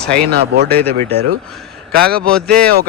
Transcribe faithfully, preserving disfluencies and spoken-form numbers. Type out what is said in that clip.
Sign board అయితే పెట్టారు. కాకపోతే ఒక.